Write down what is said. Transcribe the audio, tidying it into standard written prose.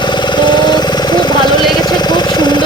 তো খুব ভালো লেগেছে, খুব সুন্দর।